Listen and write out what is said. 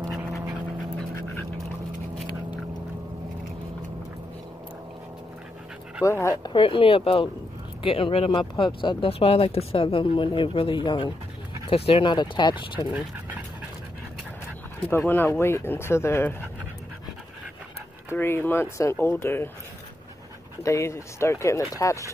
What hurt me about getting rid of my pups, that's why I like to sell them when they're really young, because they're not attached to me. But when I wait until they're 3 months and older, they start getting attached.